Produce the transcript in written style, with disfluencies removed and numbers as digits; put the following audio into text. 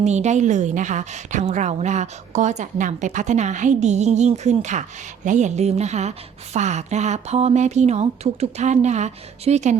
นี้ได้เลยนะคะ ทางเรานะคะก็จะนำไปพัฒนาให้ดียิ่งยิ่งขึ้นค่ะ และอย่าลืมนะคะ ฝากนะคะ พ่อแม่พี่น้องทุกๆท่านนะคะ ช่วยกัน